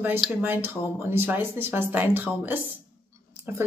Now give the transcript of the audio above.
Beispiel mein Traum. Und ich weiß nicht, was dein Traum ist.